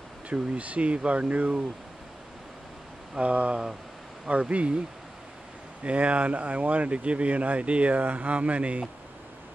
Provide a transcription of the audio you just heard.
To receive our new RV, and I wanted to give you an idea how many.